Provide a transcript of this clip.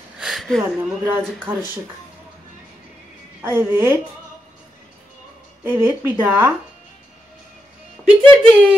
Dur annem, bu birazcık karışık. Evet. Evet, bir daha. Bitirdim.